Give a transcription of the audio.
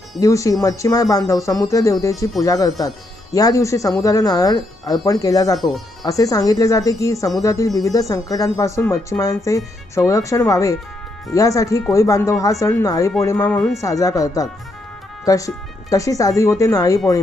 दिवशी मच्छीमार बांधव समुद्र देवतेची पूजा करतात. या दिवशी समुद्राला नारळ अर्पण केला जातो. असे सांगितले जाते की समुद्रातील विविध संकटांपासून मच्छीमारांचे संरक्षण व्हावे यासाठी कोळी बांधव हा सण नारळी पौर्णिमा म्हणून साजरा करतात. कशी साजरी होते नारळी पौर्णिमा?